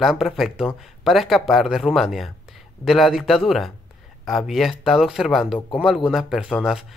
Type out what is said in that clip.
Plan perfecto para escapar de Rumania, de la dictadura. Había estado observando cómo algunas personas